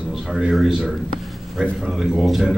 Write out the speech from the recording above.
And those hard areas are right in front of the goaltender.